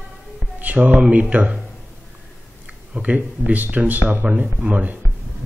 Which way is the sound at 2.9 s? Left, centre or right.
Right.